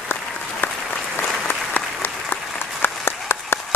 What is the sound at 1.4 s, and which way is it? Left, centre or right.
Applause, left.